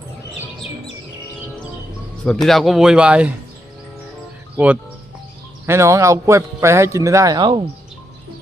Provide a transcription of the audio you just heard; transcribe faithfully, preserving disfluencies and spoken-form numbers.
ส่วนพี่ดาวก็โวยวาย โกรธ ให้น้องเอากล้วยไปให้กินไม่ได้ เอ้า